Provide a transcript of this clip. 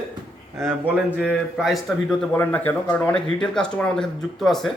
বলেন যে প্রাইসটা ভিডিওতে বলেন না কেন, কারণ অনেক রিটেল কাস্টমার আমাদের সাথে যুক্ত আছে।